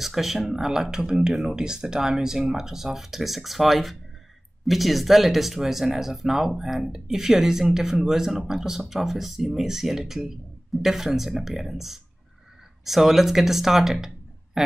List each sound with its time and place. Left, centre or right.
0.0 s speech: centre